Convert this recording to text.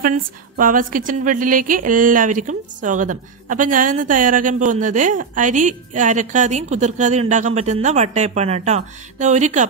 Friends, വാവാസ് kitchen വേൾഡിലേക്ക് എല്ലാവർക്കും സ്വാഗതം. അപ്പം ഞാനിന്ന് തയ്യാറാക്കാൻ പോകുന്നത് അരി അരക്കാതെയും കുതിർക്കാതെയും ഉണ്ടാക്കാൻ പറ്റുന്ന വട്ടയപ്പാണ് കേട്ടോ. ഇത് ഒരു കപ്പ്.